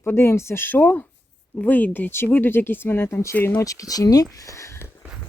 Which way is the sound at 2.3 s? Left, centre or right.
Left.